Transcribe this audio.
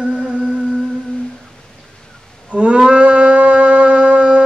Oh.